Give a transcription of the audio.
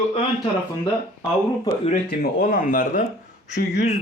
Ön tarafında Avrupa üretimi olanlarda şu 100.